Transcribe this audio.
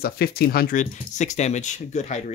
It's a 1500, 6 damage, good Hydorous.